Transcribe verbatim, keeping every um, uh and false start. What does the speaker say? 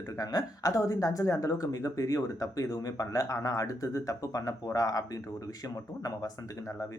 இருக்காங்க. அதாவது இந்த அஞ்சலி அந்த அளவுக்கு மிகப்பெரிய ஒரு தப்பு எதுவுமே பண்ணல. ஆனா அடுத்தது தப்பு பண்ண போறா அப்படின்ற ஒரு விஷயம் மட்டும் நம்ம வசந்துக்கு நல்லாவே.